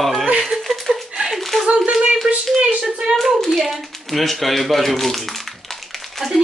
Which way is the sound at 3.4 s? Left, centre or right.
Centre.